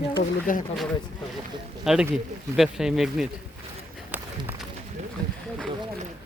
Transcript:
আর এটা কি ব্যবসায়ী ম্যাগনেট?